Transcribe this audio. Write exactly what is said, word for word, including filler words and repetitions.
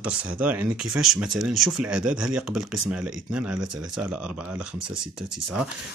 الدرس هذا، يعني كيفاش مثلا نشوف العدد هل يقبل القسمة على اثنان، على ثلاثة، على أربعة، على خمسة، ستة، تسعة.